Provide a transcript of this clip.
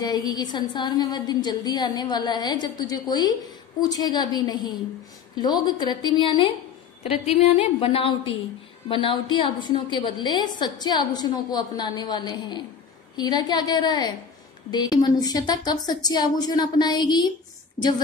जाएगी कि संसार में वह दिन जल्दी आने वाला है जब तुझे कोई पूछेगा भी नहीं। लोग कृत्रिम यानी बनावटी, बनावटी आभूषणों के बदले सच्चे आभूषणों को अपनाने वाले हैं। हीरा क्या कह रहा है? देख, मनुष्यता कब सच्चे आभूषण अपनाएगी? जब।